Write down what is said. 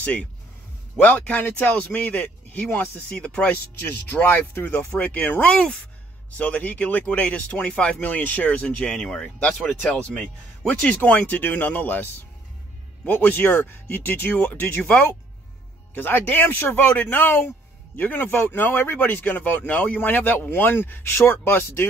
See? Well, it kind of tells me that he wants to see the price just drive through the freaking roof so that he can liquidate his 25 million shares in January. That's what it tells me, which he's going to do nonetheless. What was your, did you vote? Because I damn sure voted no. You're going to vote no. Everybody's going to vote no. You might have that one short bus dude.